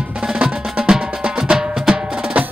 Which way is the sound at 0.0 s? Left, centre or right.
Centre.